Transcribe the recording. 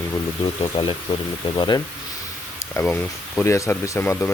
দ্রুত কালেক্ট করে নিতে পারেন এবং কুরিয়ার সার্ভিসের মাধ্যমে।